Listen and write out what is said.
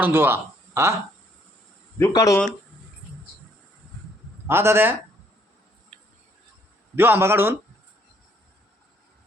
काढून तू हा देऊ काढून. हा दादा, देऊ आंबा काढून.